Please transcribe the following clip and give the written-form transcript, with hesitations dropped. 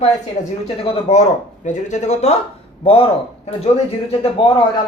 পাইছি এটা জিরো চাইতে কত বড়, এটা জিরো চাইতে কত বড়। তাহলে যদি জিরো চাইতে বড় হয় তাহলে।